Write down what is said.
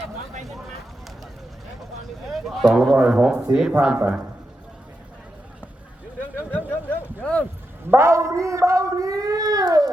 260ผ่านไป เบาดีเบาดี